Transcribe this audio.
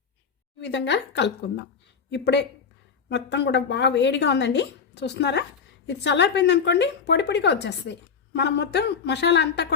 ఈ విధంగా కలుపుకుందాం. ఇప్పుడే మొత్తం కూడా బాగా వేడిగా ఉందండి, చూస్తున్నారా? ఇది చల్లారిపోయింది అనుకోండి, పొడి పొడిగా వచ్చేస్తుంది. మనం మొత్తం మసాలా అంతా.